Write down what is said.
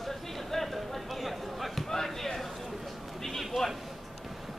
Беги, Борь!